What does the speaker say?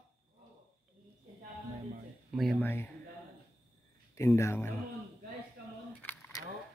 Maya-maya. Tindangan.